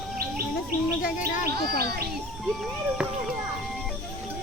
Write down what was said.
শূন্য জায়গায় রাখ গোপাল।